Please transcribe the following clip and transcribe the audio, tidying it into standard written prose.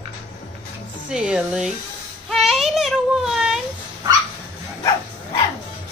Silly. Hey, little ones.